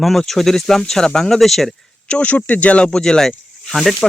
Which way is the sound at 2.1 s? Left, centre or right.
Left.